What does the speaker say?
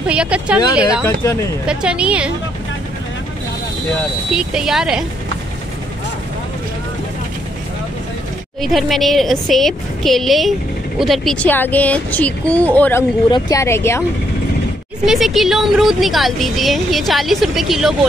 भैया कच्चा मिलेगा? कच्चा नहीं है। कच्चा नहीं है, तैयार है। ठीक, तैयार है। तो इधर मैंने सेब, केले, उधर पीछे आ गए हैं चीकू और अंगूर। अब क्या रह गया? इसमें से किलो अमरूद निकाल दीजिए, ये 40 रुपए किलो बोल।